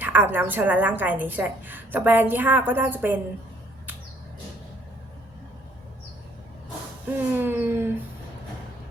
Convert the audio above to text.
อาบน้ำชำระร่างกายนี้ใช่ ต่อไปอันที่ห้าก็น่าจะเป็น